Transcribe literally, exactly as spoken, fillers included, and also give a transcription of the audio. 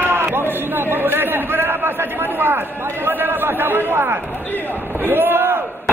Vamos, China, vamos, China. Quando ela baixar de mano. Quando ela baixar, mano. Boa!